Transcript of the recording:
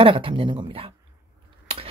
나라가 탐내는 겁니다.